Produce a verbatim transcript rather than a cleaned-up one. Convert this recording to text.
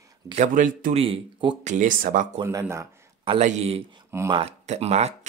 Gabriel Touré ko tile saba kɔnɔna na, Ala ye maa maa.